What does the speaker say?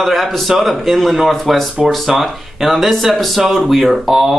Another episode of Inland Northwest Sports Talk, and on this episode we are all